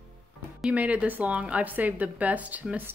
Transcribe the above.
You made it this long. I've saved the best